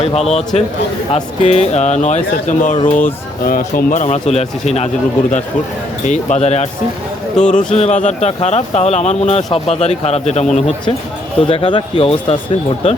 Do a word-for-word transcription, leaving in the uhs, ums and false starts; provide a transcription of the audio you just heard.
সবাই ভালো আছেন। আজকে নয় সেপ্টেম্বর রোজ আহ, সোমবার আমরা চলে আসছি সেই নাজিরপুর গুরুদাসপুর এই বাজারে আসছি। তো রসুনের বাজারটা খারাপ, তাহলে আমার মনে হয় সব বাজারই খারাপ যেটা মনে হচ্ছে। তো দেখা যাক কি অবস্থা আজকে ভুট্টার।